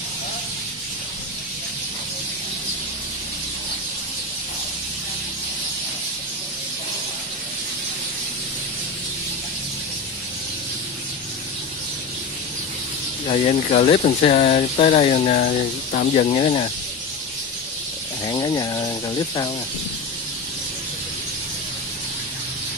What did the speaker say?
Rồi clip mình sẽ tới đây mình tạm dừng nha cả nhà. Hẹn cả nhà clip sau nha.